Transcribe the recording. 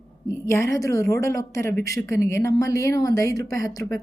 ಯಾರಾದರೂ ರೋಡಲ್ಲಿ ಹೋಗ್ತಾರೋ ಭಿಕ್ಷುಕನಿಗೆ ನಮ್ಮಲ್ಲಿ ಏನೋ ಒಂದು 5 ರೂಪಾಯಿ 10 ರೂಪಾಯಿ.